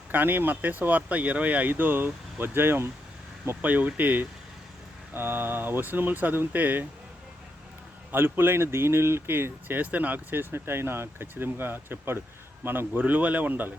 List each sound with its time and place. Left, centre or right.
0.1 s speech: right
8.1 s speech: right